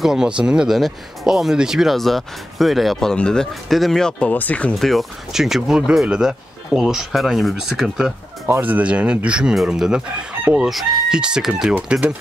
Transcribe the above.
Olmasının nedeni, babam dedi ki biraz daha böyle yapalım dedi. Dedim yap baba, sıkıntı yok. Çünkü bu böyle de olur. Herhangi bir sıkıntı arz edeceğini düşünmüyorum dedim. Olur, hiç sıkıntı yok dedim.